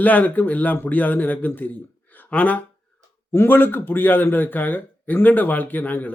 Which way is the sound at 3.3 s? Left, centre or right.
Left.